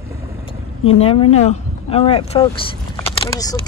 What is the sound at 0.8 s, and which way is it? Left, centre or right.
Speech, left.